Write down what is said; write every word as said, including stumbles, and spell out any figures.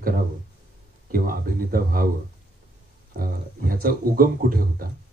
करावं किंवा अभिनेता व्हावं, ह्याचा उगम कुठे होता?